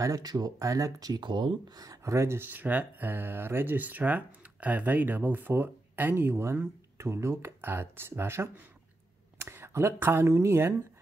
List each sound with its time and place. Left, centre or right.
0.0 s speech: right
1.2 s speech: right
1.8 s speech: right
9.5 s speech: right